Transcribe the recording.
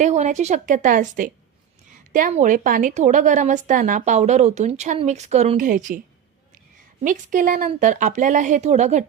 होण्याची शक्यता असते. त्यामुळे पाणी थोडं गरम असताना पावडर ओतून छान मिक्स करून घ्यायची. मिक्स केल्यानंतर आपल्याला हे थोडं घट्ट.